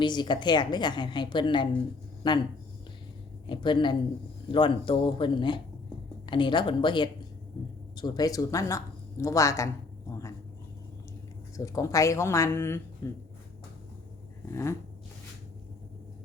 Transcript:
วีสิกระแทกเด้อค่ะให้เพิ่นนั่น ให้เพิ่นนั่นร่อนโตเพิ่นไหม อันนี้แล้วเพิ่นบ่เฮ็ด สูตรไผสูตรมันเนาะบ่ว่ากันว่าหั่น สูตรของไผของมัน